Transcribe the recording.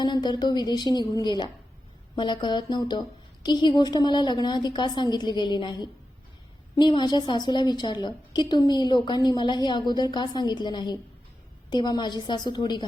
नंतर तो विदेशी निघून गेला. मला कळत नव्हतं की ही गोष्ट मला लग्नाआधी का सांगितली गेली नाही. मी माझ्या सासूला विचारलं की तुम्ही लोकांनी मला हे अगोदर का सांगितलं नाही? तेव्हा माझी सासू थोडी.